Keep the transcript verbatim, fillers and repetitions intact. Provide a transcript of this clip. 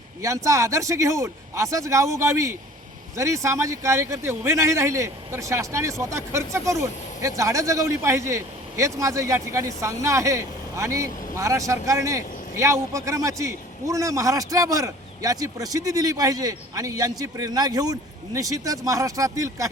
यांचा आदर्श घेऊन असंच गावोगावी जरी सामाजिक कार्यकर्ते उभे नाही राहिले तर शासनाने स्वतः खर्च करून हे झाडं जगवली पाहिजे, हेच माझं या ठिकाणी सांगणं आहे. आणि महाराष्ट्र सरकारने या उपक्रमाची पूर्ण महाराष्ट्राभर याची प्रसिद्धी दिली पाहिजे आणि यांची प्रेरणा घेऊन निश्चितच महाराष्ट्रातील काही.